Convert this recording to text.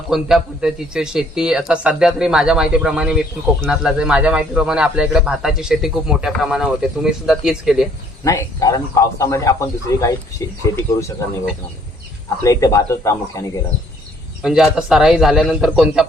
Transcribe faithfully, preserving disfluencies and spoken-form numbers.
कोणत्या पद्धतीची शेती आता सध्या तरी माझ्या माहितीप्रमाणे, मी पण कोकणातलाच आहे, माझ्या माहितीप्रमाणे आपल्या इकडे भाताची शेती खूप मोठ्या प्रमाणात होते. तुम्ही सुद्धा तीच केली आहे? नाही, कारण पावसामध्ये आपण दुसरी काही शे- शेती करू शकत नाही कोकणामध्ये. आपल्या इथे भातच प्रामुख्याने केला जातो. म्हणजे आता सराई झाल्यानंतर कोणत्या